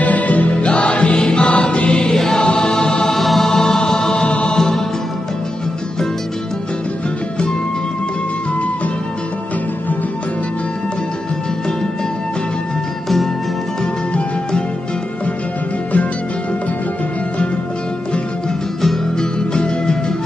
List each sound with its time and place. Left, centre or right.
0.0 s music: left
0.7 s music: left
2.0 s music: centre
2.3 s choir: left
3.1 s music: centre
4.3 s music: left
19.1 s music: left